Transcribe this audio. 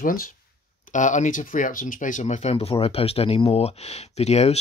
Ones. I need to free up some space on my phone before I post any more videos.